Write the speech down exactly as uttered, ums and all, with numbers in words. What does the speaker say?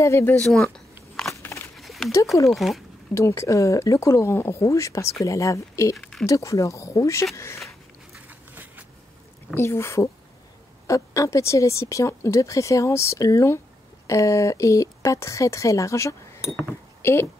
Vous avez besoin de colorant, donc euh, le colorant rouge parce que la lave est de couleur rouge. Il vous faut hop, un petit récipient de préférence long euh, et pas très très large et